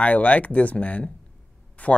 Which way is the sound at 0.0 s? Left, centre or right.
Left.